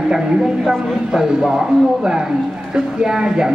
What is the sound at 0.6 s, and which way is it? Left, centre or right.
Speech, centre.